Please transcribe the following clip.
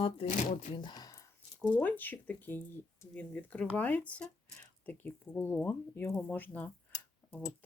От він кулончик такий, він відкривається, такий кулон, його можна от.